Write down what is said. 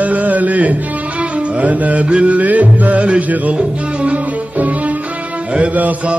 لا ليه أنا بالليل مالي شغل، إذا صار.